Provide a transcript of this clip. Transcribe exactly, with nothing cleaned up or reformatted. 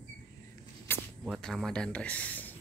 Buat Ramadan Race.